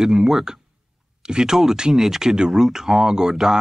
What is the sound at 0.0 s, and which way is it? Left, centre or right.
Speech, centre.